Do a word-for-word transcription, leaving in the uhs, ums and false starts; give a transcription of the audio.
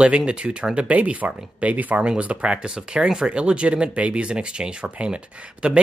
Living, the two turned to baby farming. Baby farming was the practice of caring for illegitimate babies in exchange for payment. But the